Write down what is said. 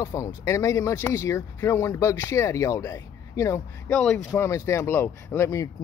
Phones. And it made it much easier for no one to bug the shit out of you all day. You know, y'all leave comments down below and let me